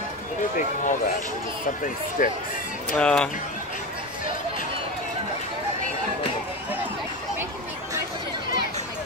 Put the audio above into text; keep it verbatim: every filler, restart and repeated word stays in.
What did they call that? It was something sticks. Uh,